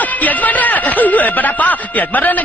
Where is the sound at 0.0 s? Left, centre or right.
Left.